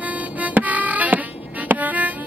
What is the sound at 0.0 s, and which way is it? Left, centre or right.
Music, right.